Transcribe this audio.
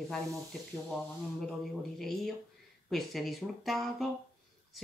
Fare molte più uova, non ve lo devo dire io. Questo è il risultato.